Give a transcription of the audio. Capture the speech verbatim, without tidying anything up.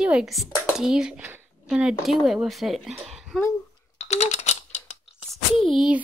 Doing, Steve? Gonna do it with it. Hello, look, Steve.